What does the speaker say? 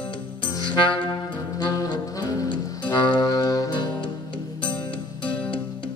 (no speech)